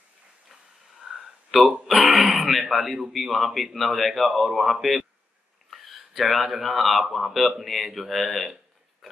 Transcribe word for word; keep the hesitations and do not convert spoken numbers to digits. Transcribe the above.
तो नेपाली रुपी वहाँ पे इतना हो जाएगा। और वहाँ पे जगह जगह आप वहाँ पे अपने जो है।